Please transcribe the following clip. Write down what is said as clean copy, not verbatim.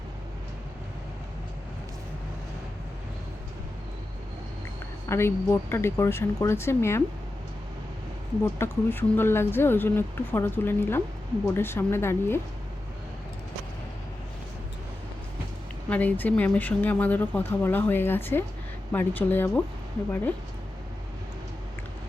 আর এই বোর্ডটা ডেকোরেশন করেছে ম্যাম। বোর্ডটা খুবই সুন্দর লাগছে, ওই জন্য একটু ফটো তুলে নিলাম বোর্ডের সামনে দাঁড়িয়ে। আর এই যে ম্যামের সঙ্গে আমাদেরও কথা বলা হয়ে গেছে, বাড়ি চলে যাব এবারে।